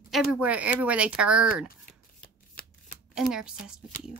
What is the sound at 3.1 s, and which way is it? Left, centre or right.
Speech, centre.